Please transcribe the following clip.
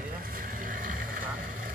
Đấy.